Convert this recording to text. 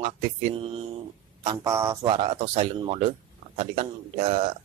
Ngaktifin tanpa suara atau silent mode, tadi kan udah.